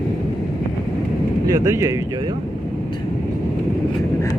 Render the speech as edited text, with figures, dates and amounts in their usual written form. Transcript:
લ્યો, દરિયો આવી ગયો છે.